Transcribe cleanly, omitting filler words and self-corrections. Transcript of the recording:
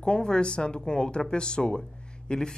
Conversando com outra pessoa. Ele